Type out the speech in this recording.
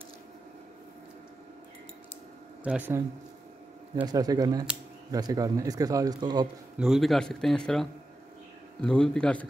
Press and जैसे ऐसे करना है वैसे करना है। इसके साथ इसको आप लूज़ भी कर सकते हैं, इस तरह लूज़ भी कर सकते।